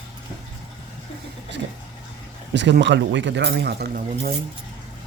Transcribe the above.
Miskan makaluoy ka dira, ano yung hatag namon, hoy?